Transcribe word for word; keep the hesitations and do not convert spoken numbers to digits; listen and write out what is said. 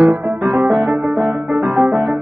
(no speech)